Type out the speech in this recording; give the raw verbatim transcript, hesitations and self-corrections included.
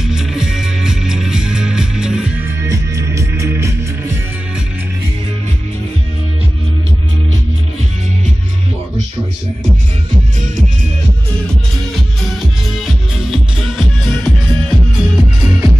Barbra Streisand.